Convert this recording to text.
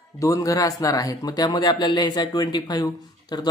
दोन घरं असणार आहेत. मग त्यामध्ये आपल्याला लिहायचं आहे 25. तर.